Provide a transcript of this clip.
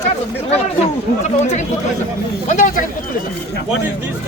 What is this?